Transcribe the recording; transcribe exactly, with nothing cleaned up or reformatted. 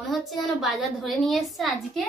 মনে হচ্ছে যেন বাজার ধরে নিয়ে এসছে আজকে।